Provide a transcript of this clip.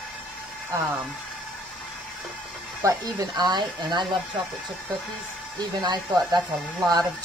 But even I, and I love chocolate chip cookies, even I thought that's a lot of